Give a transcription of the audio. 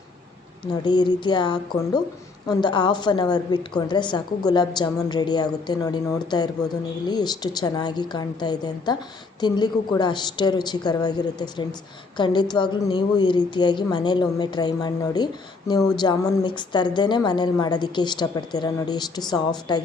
ನೋಡಿ, ಈ ರೀತಿ ಹಾಕ್ಕೊಂಡು ಒಂದು half an hour ಬಿಟ್ಕೊಂಡ್ರೆ ಸಾಕು, ಗುಲಾಬ್ ಜಾಮೂನ್ ರೆಡಿ ಆಗುತ್ತೆ. ನೋಡಿ, ನೋಡ್ತಾ ಇರ್ಬೋದು ನೀವು ಇಲ್ಲಿ ಎಷ್ಟು ಚೆನ್ನಾಗಿ ಕಾಣ್ತಾ ಇದೆ ಅಂತ. ತಿನ್ನಲಿಕ್ಕೂ ಕೂಡ ಅಷ್ಟೇ ರುಚಿಕರವಾಗಿರುತ್ತೆ ಫ್ರೆಂಡ್ಸ್. ಖಂಡಿತವಾಗ್ಲೂ ನೀವು ಈ ರೀತಿಯಾಗಿ ಮನೇಲಿ ಒಮ್ಮೆ ಟ್ರೈ ಮಾಡಿ ನೋಡಿ. ನೀವು ಜಾಮೂನ್ ಮಿಕ್ಸ್ ತರದೇ ಮನೇಲಿ ಮಾಡೋದಕ್ಕೆ ಇಷ್ಟಪಡ್ತೀರಾ. ನೋಡಿ, ಎಷ್ಟು ಸಾಫ್ಟಾಗಿ.